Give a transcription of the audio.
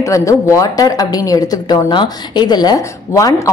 வந்து வாட்டர் அப்படின்னு எடுத்துக்கிட்டோம்னா இதில் 1.